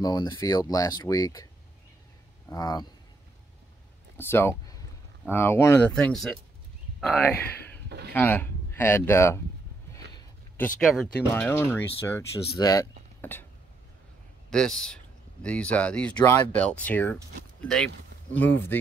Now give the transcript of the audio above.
Mowing the field last week. One of the things that I kind of had discovered through my own research is that these drive belts here, they move